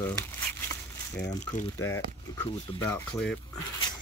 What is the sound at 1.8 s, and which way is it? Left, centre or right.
Speech, centre.